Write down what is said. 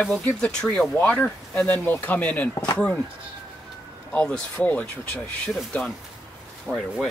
I will give the tree a water, and then we'll come in and prune all this foliage, which I should have done right away.